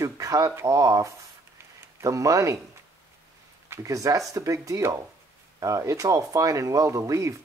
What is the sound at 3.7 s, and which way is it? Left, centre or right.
Speech, right.